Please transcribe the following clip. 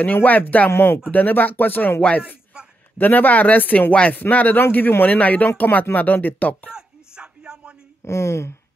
Him wife that monk, they never question him wife. They never arrest him wife. Now they don't give you money now. You don't come out now, don't they talk.